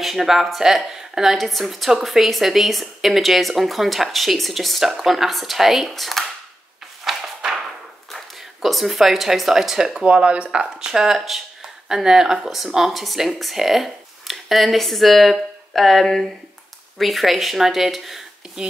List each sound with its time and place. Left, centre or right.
0.0 s a woman's voice: centre
7.1 s a sound: centre
8.1 s speech: centre
10.0 s a woman's voice: right; by 18.2 s centre
18.6 s speech: centre